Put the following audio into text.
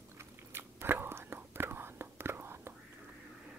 Bruno, Bruno, Bruno.